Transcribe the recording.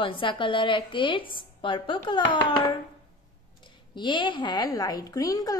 कौन सा कलर है kids? Purple colour. ये है light green colour.